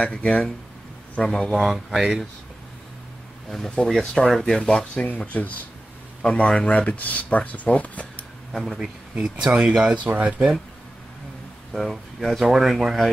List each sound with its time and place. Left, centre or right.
0.0 s speech: left
1.2 s speech: centre
3.4 s speech: centre
3.7 s speech: centre
4.3 s speech: centre
4.6 s speech: centre
4.9 s speech: left
6.2 s speech: centre
9.2 s speech: centre
11.7 s speech: centre